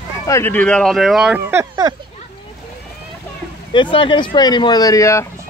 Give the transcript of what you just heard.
I could do that all day long. It's not going to spray anymore, Lydia.